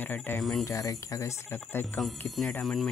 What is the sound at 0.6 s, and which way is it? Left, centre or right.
Speech, left.